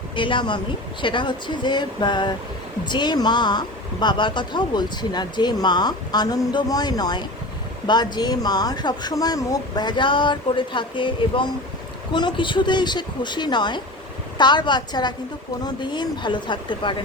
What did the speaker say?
এলাম আমি, সেটা হচ্ছে যে যে মা, বাবার কথাও বলছি না, যে মা আনন্দময় নয় বা যে মা সবসময় মুখ বেজার করে থাকে এবং কোনো কিছুতেই সে খুশি নয়, তার বাচ্চারা কিন্তু কোনো দিন ভালো থাকতে পারে।